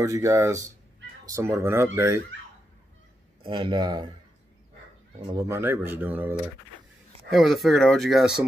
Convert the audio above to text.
You guys somewhat of an update, and I don't know what my neighbors are doing over there. Anyways, I figured I owed you guys some.